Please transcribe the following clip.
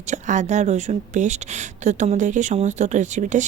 আদা রসুন পেস্ট। তো তোমাদেরকে সমস্ত রেসিপিটা।